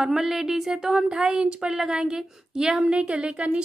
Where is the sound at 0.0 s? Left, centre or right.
Centre.